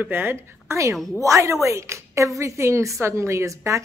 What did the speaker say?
To bed, I am wide awake. Everything suddenly is back.